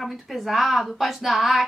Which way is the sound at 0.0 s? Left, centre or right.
Centre.